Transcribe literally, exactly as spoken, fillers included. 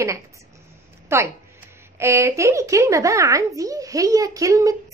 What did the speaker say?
Connect. طيب، آه تاني كلمة بقى عندي هي كلمة.